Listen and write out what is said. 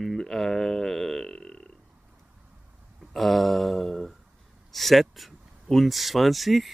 27.